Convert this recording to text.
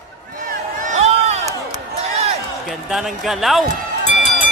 Ganda ng galaw.